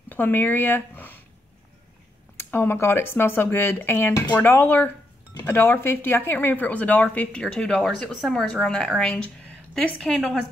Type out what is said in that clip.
Plumeria. Oh my God, it smells so good. And for $1, $1.50, I can't remember if it was $1.50 or $2. It was somewhere around that range. This candle has